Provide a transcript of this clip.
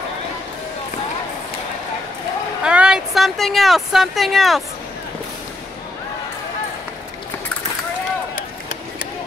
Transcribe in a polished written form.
All right, something else, something else.